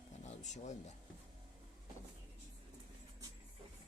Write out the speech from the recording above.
Ben az bir şey koyayım da.